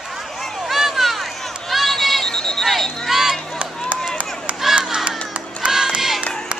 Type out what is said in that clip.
Come on, Comets, race and come on, Comets.